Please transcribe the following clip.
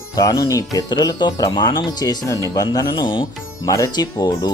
తాను నీ పితరులతో ప్రమాణము చేసిన నిబంధనను మరచిపోడు.